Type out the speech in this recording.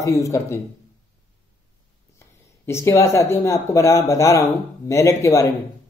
Use करते हैं। इसके बाद साथियों मैं आपको बता रहा हूं मैलेट के बारे में।